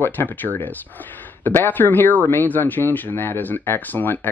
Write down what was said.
What temperature it is. The bathroom here remains unchanged, and that is an excellent,